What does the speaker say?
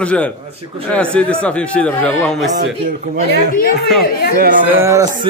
الرجال. يا سيدي صافي يمشي للرجال، اللهم يسر. سير.